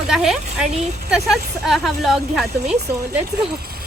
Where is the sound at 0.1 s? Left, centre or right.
Centre.